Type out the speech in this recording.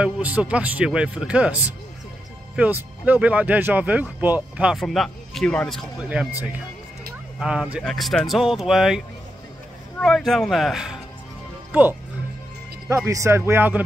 We stood last year waiting for the Curse. Feels a little bit like deja vu, but apart from that, queue line is completely empty. And it extends all the way right down there. But that being said, we are going to